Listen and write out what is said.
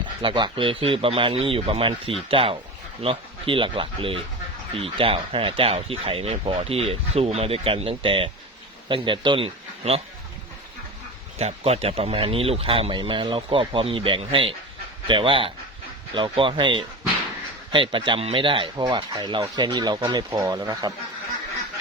หลักๆเลยคือประมาณนี้อยู่ประมาณ4เจ้าเนาะที่หลักๆเลย4เจ้า5เจ้าที่ไข่ไม่พอที่สู้มาด้วยกันตั้งแต่ต้นเนาะ ครับก็จะประมาณนี้ลูกค้าใหม่มาเราก็พอมีแบ่งให้ แต่ว่า เราก็ให้ประจำไม่ได้ เพราะว่าไข่เราแค่นี้เราก็ไม่พอแล้วนะครับ